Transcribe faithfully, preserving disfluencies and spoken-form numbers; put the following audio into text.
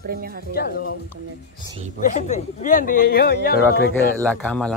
Premios arriba. Ya lo vamos a poner. Sí, pues sí. Bien, dije yo, ya. Pero va a creer que la cama la